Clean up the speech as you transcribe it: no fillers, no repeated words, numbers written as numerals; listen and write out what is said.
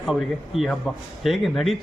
ಅವರಿಗೆ ಈ ಹಬ್ಬ ಹೇಗೆ ನಡೀತು.